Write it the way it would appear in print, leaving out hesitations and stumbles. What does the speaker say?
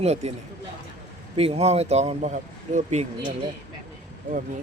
แล้วตินี่ สุกแล้วจ้ะ ปิ้งห่อใบตองมันบ่ครับ หรือว่าปิ้งนั่นเลย แบบนี้ เอาแบบนี้